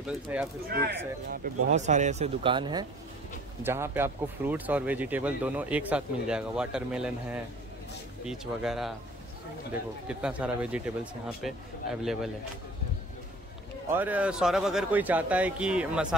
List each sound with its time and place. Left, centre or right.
0.0 s speech: centre
0.7 s speech: right; by 8.9 s centre
10.0 s speech: centre
12.0 s speech: centre
13.8 s speech: centre